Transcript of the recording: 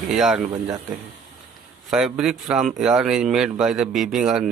Yarn बन जाते हैं। Fabric from yarn is made by the weaving or।